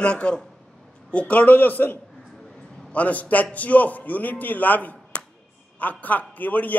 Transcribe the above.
ના કરો, ઉકરડો જ હશે ને. અને statue of unity લાવી આખા કેવડિયા.